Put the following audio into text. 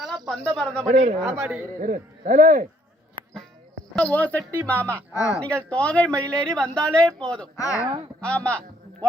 பந்த மறந்தபடி. ஓ சட்டி மாமா, நீங்கள் தோகை மயிலேறி வந்தாலே போதும். ஆமா.